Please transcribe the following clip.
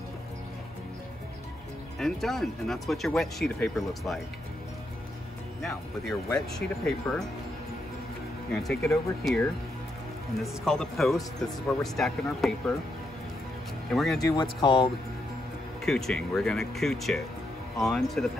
And done. And that's what your wet sheet of paper looks like. Now, with your wet sheet of paper, you're gonna take it over here, and this is called a post. This is where we're stacking our paper. And we're gonna do what's called couching. We're gonna couch it onto the